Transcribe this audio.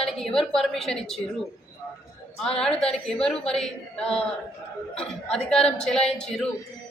దానికి ఎవరు పర్మిషన్ ఇచ్చిర్రు? ఆనాడు దానికి ఎవరు మరి అధికారం చెలాయించిర్రు?